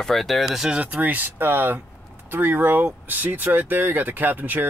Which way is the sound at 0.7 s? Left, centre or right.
Right.